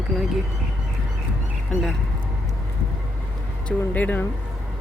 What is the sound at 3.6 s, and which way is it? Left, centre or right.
Speech, centre.